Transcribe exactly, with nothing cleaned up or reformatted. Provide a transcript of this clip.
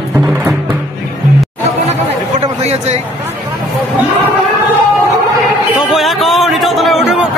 तो बया को नितो तो उडुक।